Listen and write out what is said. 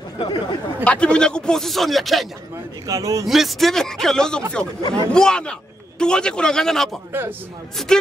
Ati mwenye position ya Kenya ni Stephen Kalonzo Musyoka. Bwana, tuwache kudanganyana hapa.